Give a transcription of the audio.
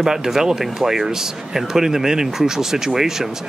About developing players and putting them in crucial situations.